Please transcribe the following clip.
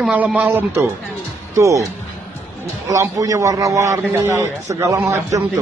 Malam-malam tuh, lampunya warna-warni, segala macam tuh.